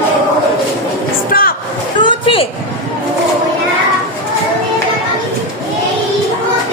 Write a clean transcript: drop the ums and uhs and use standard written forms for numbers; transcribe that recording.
Stop. 2, 3.